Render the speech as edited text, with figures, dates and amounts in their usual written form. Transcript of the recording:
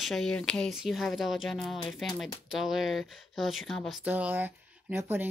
Show you in case you have a Dollar General or Family Dollar, Dollar Tree Combo store, and you're putting